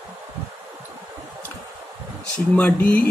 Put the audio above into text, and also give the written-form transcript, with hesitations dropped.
Sigma d.